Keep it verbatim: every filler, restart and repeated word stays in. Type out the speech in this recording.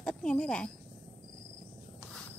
Ít nha mấy bạn.